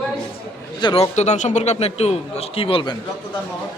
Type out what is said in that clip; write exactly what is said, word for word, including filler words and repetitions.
আচ্ছা, রক্তদান সম্পর্কে আপনি একটু কি বলবেন? রক্তদান মহৎ।